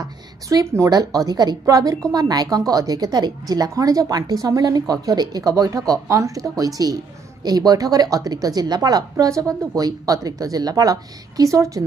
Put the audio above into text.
Sweep nodal ଅଧିକାରୀ ପ୍ରବୀର କୁମାର ନାୟକଙ୍କ ଅଧ୍ୟକ୍ଷତାରେ ଜିଲ୍ଲା ଖଣିଜ ପାଣ୍ଠି ସମ୍ମିଳନୀ କକ୍ଷରେ ଏକ ବୈଠକ ଅନୁଷ୍ଠିତ ହୋଇଛି। ଏହି ବୈଠକରେ ଅତିରିକ୍ତ ଜିଲ୍ଲାପାଳ ବ୍ରଜବନ୍ଧୁ ଭୋଇ, ଅତିରିକ୍ତ ଜିଲ୍ଲାପାଳ କିଶୋର।